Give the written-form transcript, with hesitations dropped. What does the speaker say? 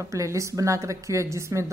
Playlist बना के रखी हुई है जिसमें।